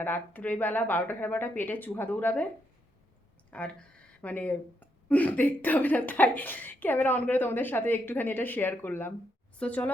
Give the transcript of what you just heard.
রাত্রিবেলা 12টা 12:30 পেটে চুহা দৌড়াবে, আর মানে দেখতে হবে না, তাই ক্যামেরা অন করে তোমাদের সাথে একটুখানি এটা শেয়ার করলাম। তো চলো।